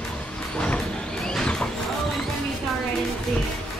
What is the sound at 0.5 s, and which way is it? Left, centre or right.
Vehicle, left.